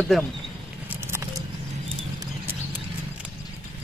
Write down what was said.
Dödömö.